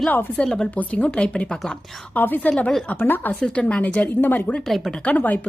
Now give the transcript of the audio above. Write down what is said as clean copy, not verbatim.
இல்லை officer level போஸ்டிங்கும் try பண்ணி பார்க்கலாம். ஆஃபீஸர் லெவல் அப்படின்னா அசிஸ்டன்ட் மேனேஜர் இந்த மாதிரி கூட ட்ரை பண்ணுறதுக்கான வாய்ப்பு.